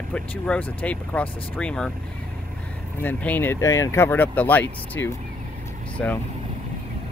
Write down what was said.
Put 2 rows of tape across the streamer and then painted and covered up the lights too. So.